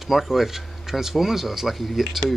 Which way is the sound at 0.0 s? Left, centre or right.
Centre.